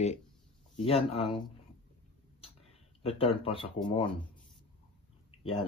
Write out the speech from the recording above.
Yan ang return pa sa common. Yan.